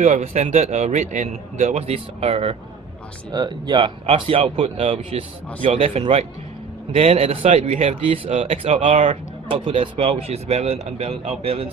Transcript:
You have a standard red and the what's this? RC. Yeah, RC output, which is your left and right. Then at the side we have this XLR output as well, which is balanced, unbalanced, outbalance.